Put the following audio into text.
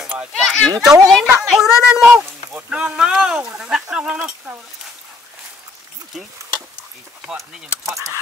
ចូលដាក់មួយនេះមក ដងមកដាក់ដងនោះ។ ថតនេះខ្ញុំថត។